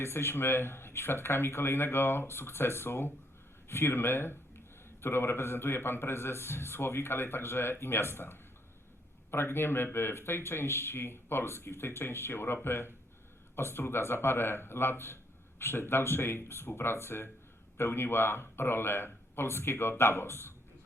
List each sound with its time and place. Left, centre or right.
0.0 s a man's voice: left